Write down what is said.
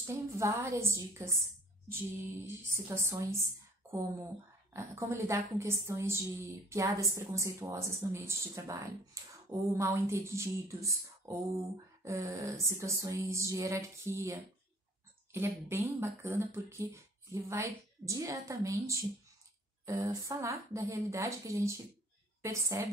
Tem várias dicas de situações como lidar com questões de piadas preconceituosas no ambiente de trabalho, ou mal entendidos, ou situações de hierarquia. Ele é bem bacana porque ele vai diretamente falar da realidade que a gente percebe.